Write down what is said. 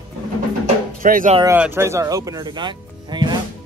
Trey's our opener tonight, hanging out.